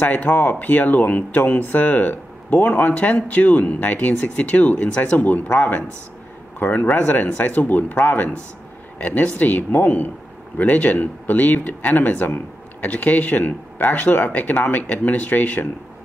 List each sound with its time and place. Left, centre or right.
0.0 s speech: left